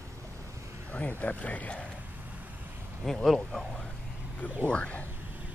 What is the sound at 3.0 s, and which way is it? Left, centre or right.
Speech, centre.